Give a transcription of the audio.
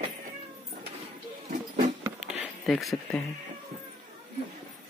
देख सकते हैं।